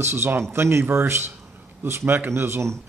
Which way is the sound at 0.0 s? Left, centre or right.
Right.